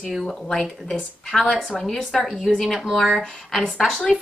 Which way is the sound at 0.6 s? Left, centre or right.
Centre.